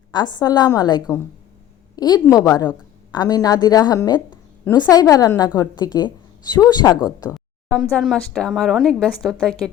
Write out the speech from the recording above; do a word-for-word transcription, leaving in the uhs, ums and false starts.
আসসালামু আলাইকুম, ঈদ মোবারক। আমি নাদিরা আহমেদ, নুসাইবা রান্নাঘর থেকে সুস্বাগত। রমজান মাসটা আমার অনেক ব্যস্ততায় কেটে।